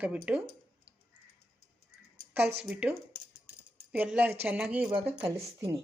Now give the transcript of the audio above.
ಬಿಟ್ಟು ಕಲಿಸ್ಬಿಟ್ಟು ಎಲ್ಲ ಚೆನ್ನಾಗಿ ಇವಾಗ ಕಲಿಸ್ತೀನಿ.